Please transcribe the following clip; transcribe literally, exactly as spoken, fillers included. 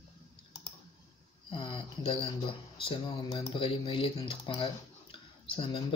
இந்தாங்க நண்பா. ஸோ அவங்க மெம்பர் ஐடி மெயிலே தந்துருப்பாங்க. ஸோ அந்த மெம்பர்.